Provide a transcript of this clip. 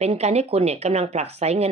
เป็นการที่คุณเนี่ยกำลังผลักไสเงิน